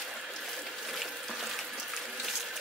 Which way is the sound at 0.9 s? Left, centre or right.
Centre.